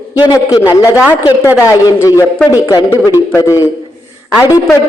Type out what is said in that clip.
எனக்கு நல்லதா கெட்டதா என்று எப்படி கண்டுபிடிப்பது? அடிபட்டு.